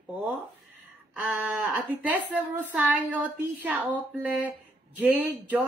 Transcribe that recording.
Po. Ate Tess del Rosario, Tisha Ople, Jade.